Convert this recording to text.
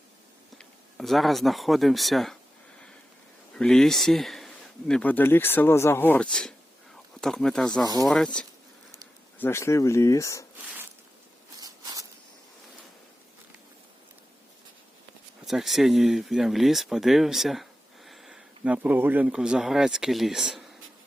Зараз знаходимося в лісі неподалік село Загорці. Отак ми так Загорець. Зайшли в ліс. Оце Ксенію підемо в ліс, подивимося на прогулянку в Загорецький ліс.